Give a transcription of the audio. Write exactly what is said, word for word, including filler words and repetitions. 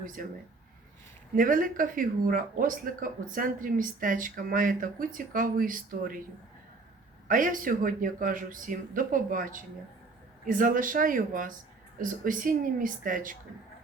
Друзями. Невелика фігура ослика у центрі містечка має таку цікаву історію. А я сьогодні кажу всім до побачення і залишаю вас з осіннім містечком.